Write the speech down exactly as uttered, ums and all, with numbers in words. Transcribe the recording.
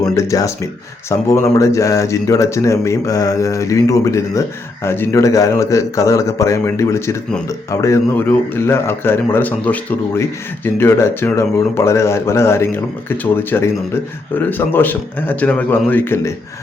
കൊണ്ട് ജാസ്മിൻ. സംഭവം നമ്മുടെ ജിന്റോയുടെ അച്ഛനും അമ്മയും ലിവിങ് റൂമിലിരുന്ന് ജിന്റോയുടെ കാര്യങ്ങളൊക്കെ കഥകളൊക്കെ പറയാൻ വേണ്ടി വിളിച്ചിരുത്തുന്നുണ്ട്. അവിടെ നിന്ന് ഒരു എല്ലാ ആൾക്കാരും വളരെ സന്തോഷത്തോടു കൂടി ജിന്റോയുടെ അച്ഛനോടും അമ്മയോടും വളരെ പല കാര്യങ്ങളും ഒക്കെ ചോദിച്ചറിയുന്നുണ്ട്. ഒരു സന്തോഷം, അച്ഛനമ്മയ്ക്ക് വന്നു നിൽക്കല്ലേ.